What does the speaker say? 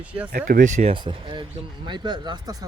একটু বেশি আছে। একদম মাইপা রাস্তা।